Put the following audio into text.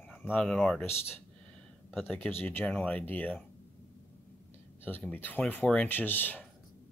I'm not an artist, but that gives you a general idea. So it's going to be 24 inches.